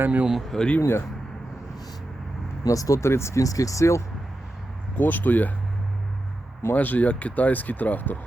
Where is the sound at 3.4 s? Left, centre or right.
Left.